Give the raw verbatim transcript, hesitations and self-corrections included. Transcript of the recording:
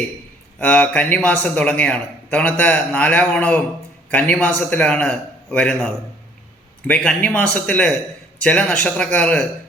ആ, കന്നിമാസം തുടങ്ങുകയാണ്. ഇത്തവണത്തെ നാലാം ഓണവും കന്നിമാസത്തിലാണ് വരുന്നത്. അപ്പോൾ ഈ കന്നിമാസത്തിൽ ചില നക്ഷത്രക്കാർ.